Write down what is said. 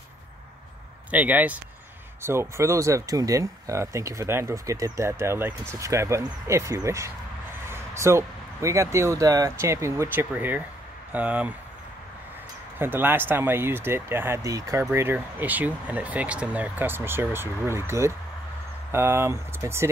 Hey guys, so for those that have tuned in, thank you for that. Don't forget to hit that like and subscribe button if you wish. So we got the old Champion Woodchipper here. And the last time I used it, I had the carburetor issue and it fixed, and their customer service was really good. It's been sitting